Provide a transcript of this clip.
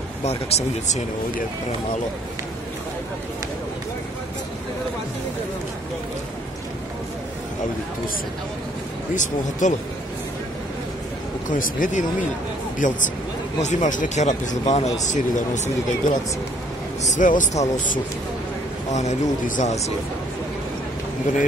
Bar kako sam vidio cijene ovdje, premalo. A vidi, tu su. Mi smo u hotelu u kojem smo jedino mi bijelci. Možda imaš neki Arap iz Libana ili Sirije da ono se vidi da je bijelac. Sve ostalo su ljudi iz Azije. Indonezija.